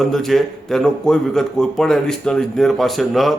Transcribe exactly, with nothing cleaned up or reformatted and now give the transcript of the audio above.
બંધ છે તેનો કોઈ વિગત કોઈપણ એડિશનલ ઇજનેર પાસે ન.